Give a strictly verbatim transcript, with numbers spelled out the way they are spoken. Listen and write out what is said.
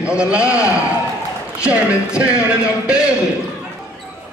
On the line, Shermantown in the building.